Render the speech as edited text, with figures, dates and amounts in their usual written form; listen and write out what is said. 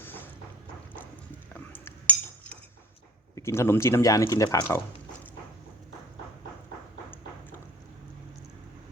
ไปกินขนมจีนน้ำยานี่กินแต่ผักเขา